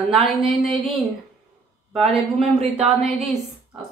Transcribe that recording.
Նարինեներին, բարևում եմ Ռիտաներիս,